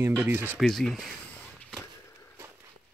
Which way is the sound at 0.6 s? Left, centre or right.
Centre.